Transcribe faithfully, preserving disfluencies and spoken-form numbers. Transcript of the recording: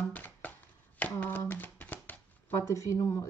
Uh, poate fi num-